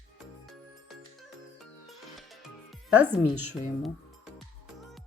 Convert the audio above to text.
Та змішуємо.